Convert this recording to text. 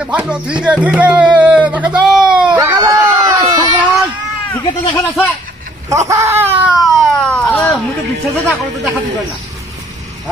ভালো, ধীরে ধীরে দেখা যাও। দেখা যাও। ঠিক তো দেখা যাচ্ছে। আরে, মুই তো বিশ্বাস না করে তো দেখা দিবে না।